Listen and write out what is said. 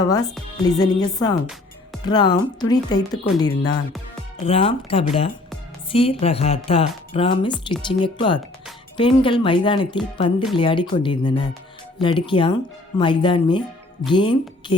Was listening a song. Ram துணி தைத்து கொண்டிருந்தான். ராம் கபடா சி ரஹா தா. Ram is stitching a cloth. பெண்கள் மைதானத்தில் பந்து விளையாடி கொண்டிருந்தனர். लड़कियां मैदान में गेंद.